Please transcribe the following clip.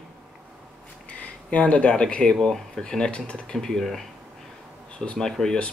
And a data cable for connecting to the computer. So it's micro USB.